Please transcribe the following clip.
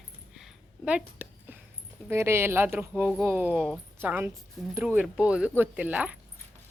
But ಬೇರೆ ಎಲ್ಲಾದರೂ ಹೋಗೋ ಚಾನ್ಸ್ ಇದ್ದರೂ ಇರ್ಬೋದು, ಗೊತ್ತಿಲ್ಲ.